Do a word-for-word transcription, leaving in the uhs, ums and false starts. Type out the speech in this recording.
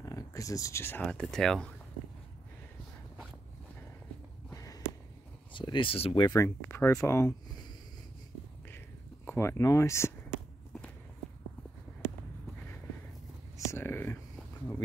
because uh, it's just hard to tell. So this is a weathering profile, quite nice. So